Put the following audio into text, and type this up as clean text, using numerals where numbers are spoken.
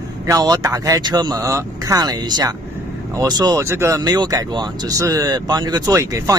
让我打开车门看了一下，我说我这个没有改装，只是帮这个座椅给放。